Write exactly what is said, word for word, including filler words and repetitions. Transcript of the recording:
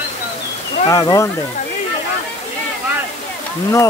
¿A dónde? No.